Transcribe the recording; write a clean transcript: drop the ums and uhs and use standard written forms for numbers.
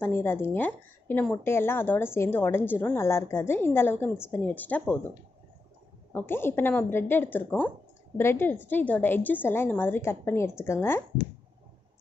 பண்ணிடாதீங்க, பின்ன முட்டையெல்லாம் அதோடு சேர்ந்து உடஞ்சிரும், நல்லா இருக்காது. இந்த அளவுக்கு மிக்ஸ் பண்ணி வச்சுட்டா போதும். ஓகே, இப்போ நம்ம ப்ரெட் எடுத்திருக்கோம். ப்ரெட் எடுத்துகிட்டு இதோட எட்ஜஸ் எல்லாம் இந்த மாதிரி கட் பண்ணி எடுத்துக்கோங்க.